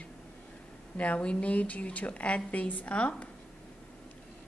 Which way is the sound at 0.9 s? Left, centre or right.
Left.